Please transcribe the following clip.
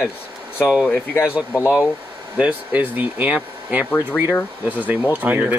So if you guys look below, this is the amperage reader. This is the multimeter.